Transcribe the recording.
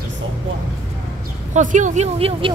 Ồ, phiêu phiêu phiêu phiêu.